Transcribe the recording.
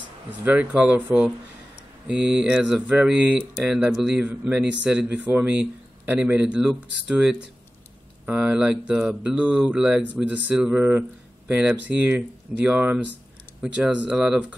It's very colorful. He has a very, and I believe many said it before me, animated looks to it. I like the blue legs with the silver paint apps here, the arms, which has a lot of